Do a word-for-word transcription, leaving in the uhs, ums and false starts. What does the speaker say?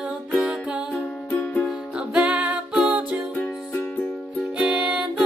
The cup of apple juice in the